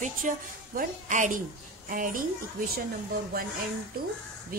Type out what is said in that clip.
Which one? Adding equation number 1 and 2, we